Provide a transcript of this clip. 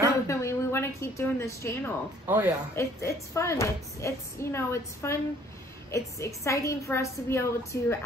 I mean, we want to keep doing this channel. Oh yeah. It's fun. It's you know, it's fun. It's exciting for us to be able to